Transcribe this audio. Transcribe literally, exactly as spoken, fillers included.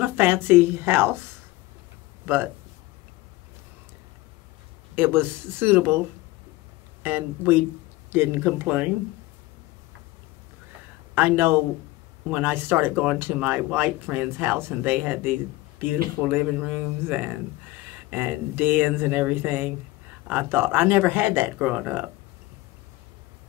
A fancy house, but it was suitable, and we didn't complain. I know when I started going to my white friend's house and they had these beautiful living rooms and and dens and everything, I thought, I never had that growing up.